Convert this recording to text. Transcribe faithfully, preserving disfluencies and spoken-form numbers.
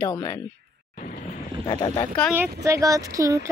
Domem. No to to koniec tego odcinka.